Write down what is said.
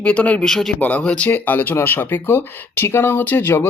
বেতনের বিষয়টি বলা হয়েছে আলোচনা সাপেক্ষ। ঠিকানা হচ্ছে জগৎ।